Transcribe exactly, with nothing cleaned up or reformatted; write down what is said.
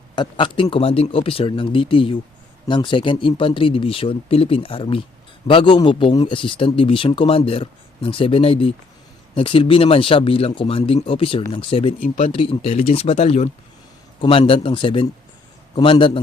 at Acting Commanding Officer ng D T U ng second Infantry Division, Philippine Army. Bago umupong Assistant Division Commander ng seven I D, nagsilbi naman siya bilang Commanding Officer ng seven Infantry Intelligence Battalion, Commandant ng seven, Commandant ng